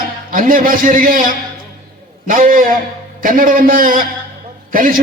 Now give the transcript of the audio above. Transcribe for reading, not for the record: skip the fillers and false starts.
ಅನ್ಯ ಭಾಷೆಯರಿಗೆ ನಾವು ಕನ್ನಡವನ್ನ ಕಲಿಸುವ.